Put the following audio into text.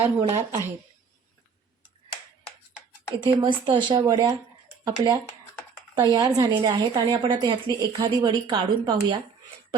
होणार आहेत. इथे मस्त अशा वड्या आपल्या तयार झालेल्या आहेत आणि आपण आता ह्यातली एखादी वडी काढून पाहूया.